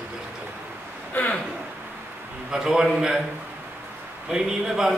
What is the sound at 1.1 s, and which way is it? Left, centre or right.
Speech, left.